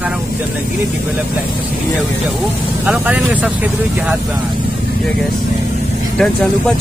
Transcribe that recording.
Sekarang hujan lagi ini di bela-belain ke sini jauh-jauh. Kalau kalian nggak subscribe itu jahat banget. Iya guys. Dan jangan lupa.